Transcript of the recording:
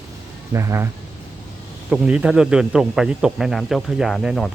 นะฮะ ตรงนี้ถ้าเราเดินตรงไปที่ตกแม่น้ำเจ้าพระยาแน่นอน